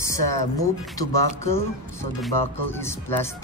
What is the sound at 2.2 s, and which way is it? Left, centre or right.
Speech, centre.